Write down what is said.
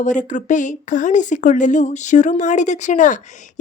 ಅವರ ಕೃಪೆ ಕಾಣಿಸಿಕೊಳ್ಳಲು ಶುರು ಮಾಡಿದ ಕ್ಷಣ.